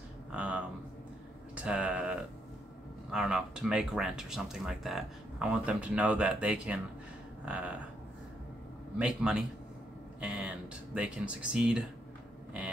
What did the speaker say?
To, I don't know, to make rent or something like that. I want them to know that they can make money and they can succeed.